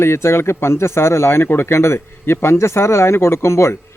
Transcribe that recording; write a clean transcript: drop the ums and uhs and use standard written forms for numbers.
ഈച്ചകൾക്ക് പഞ്ചസാര ലായനി കൊടുക്കേണ്ടത്. ഈ പഞ്ചസാര ലായനി കൊടുക്കുമ്പോൾ